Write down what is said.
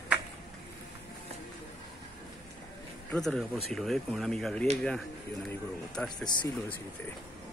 Ruta por Siloé con una amiga griega y un amigo de Bogotá. Este es Siloé City TV.